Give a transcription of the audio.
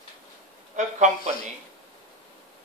A company.